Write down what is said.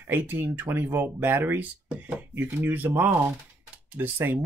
18, 20 volt batteries. You can use them all the same.